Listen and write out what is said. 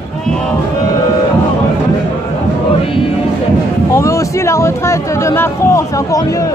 On veut aussi la retraite de Macron, c'est encore mieux.